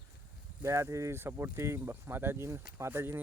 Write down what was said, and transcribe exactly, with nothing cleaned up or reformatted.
દયાથી, સપોર્ટથી, માતાજી માતાજીની.